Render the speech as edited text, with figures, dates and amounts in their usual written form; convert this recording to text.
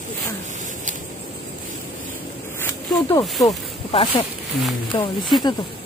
Tuh, tuh, tuh, Pak Asep. Tuh, di situ tuh.